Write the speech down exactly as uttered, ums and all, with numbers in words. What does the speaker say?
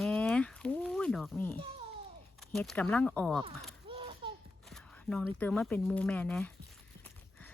อุ้ยดอกนี่ เห็ดกำลังออก น้องลิเตอร์มาเป็นหมูแม่แน่